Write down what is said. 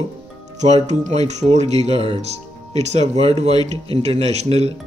for 2.4 GHz. It's a worldwide international.